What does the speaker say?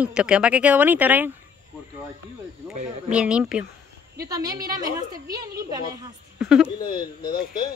Bonito, ¿va que quedó bonito, Brian? Bien limpio. Yo también, mira, me dejaste bien limpia, me dejaste. Aquí le da usted.